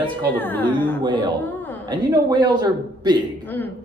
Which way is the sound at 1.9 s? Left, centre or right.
Centre.